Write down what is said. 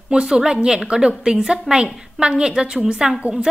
Một số loài nhện có độc tính rất mạnh, mạng nhện do chúng răng cũng rất.